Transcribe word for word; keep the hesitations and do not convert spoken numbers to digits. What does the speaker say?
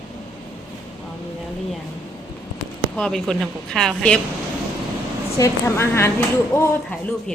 อ๋อมีแล้วหรือยัง พ่อเป็นคนทำกับข้าวให้เชฟ เชฟทำอาหารให้ลูก โอ้ ถ่ายรูปเห็น